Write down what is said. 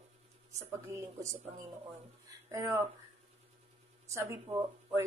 sa paglilingkod sa Panginoon. Pero sabi po, or